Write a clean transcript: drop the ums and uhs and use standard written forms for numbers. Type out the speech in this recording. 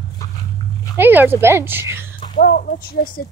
Hey, there's a bench. Well, let's just sit.